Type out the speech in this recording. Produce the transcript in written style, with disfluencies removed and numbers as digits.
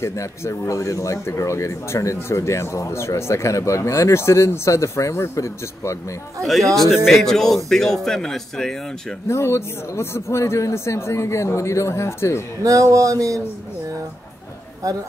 Kidnapped because I really didn't like the girl getting turned into a damsel in distress. That kind of bugged me. I understood it inside the framework, but it just bugged me. You're just a major old big old feminist today, aren't you? No, what's the point of doing the same thing again when you don't have to? No, well, I mean, yeah. I don't.